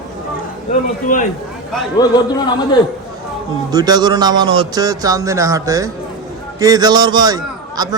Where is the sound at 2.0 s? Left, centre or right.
Centre.